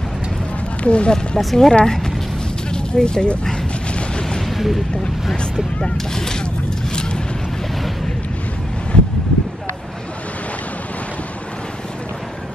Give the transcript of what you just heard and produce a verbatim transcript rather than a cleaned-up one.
Pulot basura. Uy, tuyo. Hindi ito. Plastic dapat.